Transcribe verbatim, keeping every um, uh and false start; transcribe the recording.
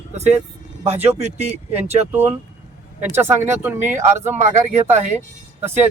तसेच भाजप युती यांच्यातून यांच्या सांगण्यातून मी अर्ज माघार घेत आहे. तसेच.